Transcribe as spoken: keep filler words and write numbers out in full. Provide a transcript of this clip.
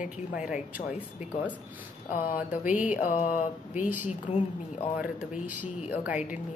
My right choice because uh, the way uh, way she groomed me or the way she uh, guided me.